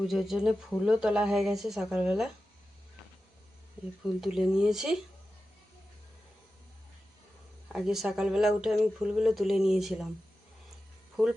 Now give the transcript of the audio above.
পুজোর জন্য ফুলও তোলা হয়ে গেছে সকালবেলা, এই ফুল তুলে নিয়েছি। আগে সকালবেলা উঠে আমি ফুলগুলো তুলে নিয়েছিলাম। ফুল।